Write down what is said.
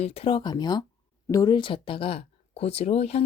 틀어가며 노를 젓다가 고즈로.